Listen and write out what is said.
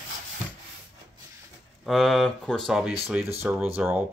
Of course, obviously, the servos are all